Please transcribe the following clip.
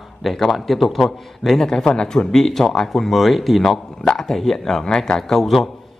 để các bạn tiếp tục thôi. Đấy là cái phần là chuẩn bị cho iPhone mới thì nó cũng đã thể hiện ở ngay cái câu rồi.